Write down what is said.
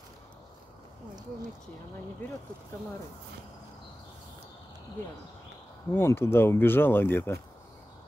Ой, будем идти. Она не берет тут комары. Где она? Вон туда убежала где-то.